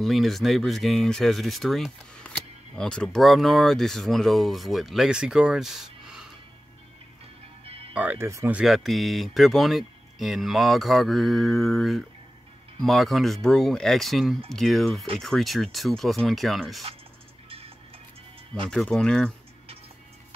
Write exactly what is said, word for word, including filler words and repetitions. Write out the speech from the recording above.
Lena's Neighbors gains Hazardous three. On to the Brobnar. This is one of those, what, legacy cards? Alright, this one's got the pip on it. In Mog Hogger, Mog Hunter's Brew, action, give a creature two plus one counters. One pip on there.